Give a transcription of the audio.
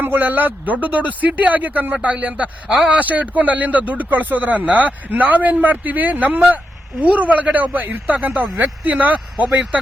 ಗ್ರಾಮಗಳೆಲ್ಲ ದೊಡ್ಡ ದೊಡ್ಡ ಸಿಟಿ ಆಗಿ ಕನ್ವರ್ಟ್ ಆಗ್ಲಿ ಅಂತ ಆ ಆಸೆ ಇಟ್ಕೊಂಡು ಅಲ್ಲಿಂದ ದುಡ್ಡು ಕಳ್ಸೋದ್ರನ್ನ ನಾವೇನ್ ಮಾಡ್ತೀವಿ, ನಮ್ಮ ಊರು ಒಳಗಡೆ ಒಬ್ಬ ಇರ್ತಕ್ಕಂಥ ವ್ಯಕ್ತಿನ, ಒಬ್ಬ.